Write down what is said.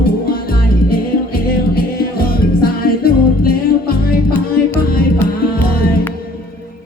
หัวไหล่เอวเอวเอวสายตูดแล้วไปไปไปไป